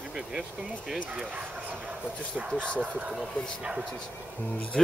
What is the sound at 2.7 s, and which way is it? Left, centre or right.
Speech, right.